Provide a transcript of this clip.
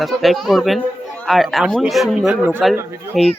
Subscribe করবেন। আর এমন সুন্দর লোকাল।